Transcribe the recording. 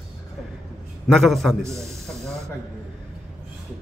中田さんです。